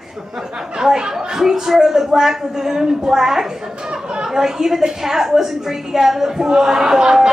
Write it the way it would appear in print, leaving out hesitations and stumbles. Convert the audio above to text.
Like Creature of the Black Lagoon black. Like even the cat wasn't drinking out of the pool anymore.